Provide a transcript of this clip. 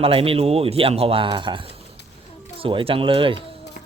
อะไรไม่รู้อยู่ที่อัมพวาค่ะ สวยจังเลย